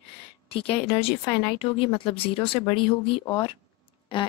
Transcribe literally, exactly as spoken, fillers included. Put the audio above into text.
ठीक है, energy finite होगी मतलब ज़ीरो से बड़ी होगी और।